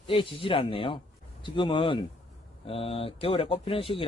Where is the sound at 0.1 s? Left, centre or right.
Left.